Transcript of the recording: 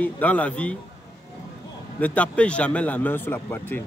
Dans la vie, ne tapez jamais la main sur la poitrine.